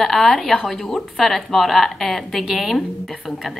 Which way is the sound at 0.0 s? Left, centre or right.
Centre.